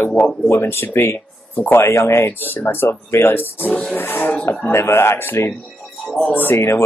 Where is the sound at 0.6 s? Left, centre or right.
Left.